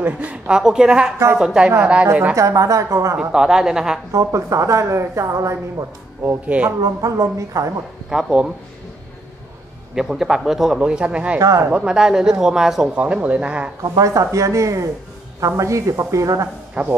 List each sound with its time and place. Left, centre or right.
0.0 s speech: right
2.3 s a woman's voice: right
3.2 s speech: centre
4.1 s a woman's voice: right
6.4 s speech: right
6.8 s a woman's voice: right
8.1 s speech: centre
9.9 s speech: centre
10.8 s speech: centre
11.3 s a woman's voice: right
11.7 s speech: centre
12.9 s speech: right
13.8 s a woman's voice: right